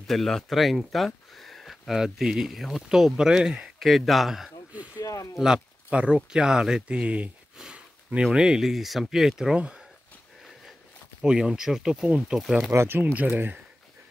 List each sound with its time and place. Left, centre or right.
0.0 s speech: centre
1.9 s speech: centre
4.9 s speech: left
5.9 s speech: right
7.7 s sniff: right
8.3 s speech: centre
11.1 s speech: centre
12.7 s speech: right
13.0 s speech: right